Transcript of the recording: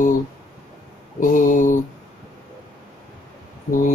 U.